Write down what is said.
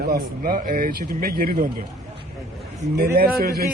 Aslında Çetin Bey geri döndü. Neler döndü. söyleyeceksiniz?